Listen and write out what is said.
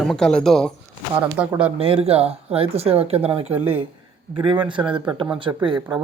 జమ కాలేదో వారంతా కూడా నేరుగా రైతు సేవా కేంద్రానికి వెళ్ళి గ్రీవెన్స్ అనేది పెట్టమని చెప్పి.